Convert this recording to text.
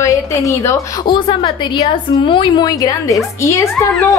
He tenido usan baterías muy muy grandes y esta no,